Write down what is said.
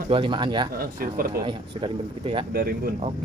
25-an ya. Silver tuh. Iya, sudah rimbun begitu ya. Udah rimbun. Oke.